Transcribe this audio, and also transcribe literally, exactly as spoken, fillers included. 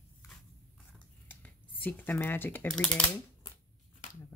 Seek the magic every day.